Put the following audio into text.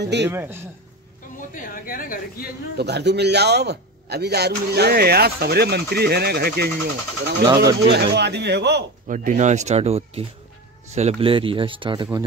तो घर तू मिल जाओ अब, अभी दारू मिल जाओ। यार सबरे मंत्री है ना घर के ही हो। ना गड्डी है। आदमी है वो। गड्डी ना स्टार्ट होती, सेल्फ ले रही है, स्टार्ट कोन्या।